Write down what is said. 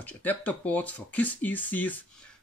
Adapter boards for KISS ECs.